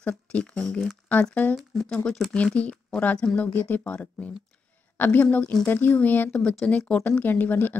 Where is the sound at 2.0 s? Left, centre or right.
Centre.